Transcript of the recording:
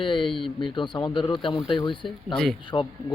এই মিল্টন সমাদ্দারেরও তেমনটাই হয়েছে। সব।